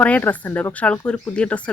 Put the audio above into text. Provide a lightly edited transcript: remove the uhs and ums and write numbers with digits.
കുറേ ഡ്രസ്സുണ്ട്, പക്ഷെ ആൾക്കൊരു പുതിയ ഡ്രസ്സ്.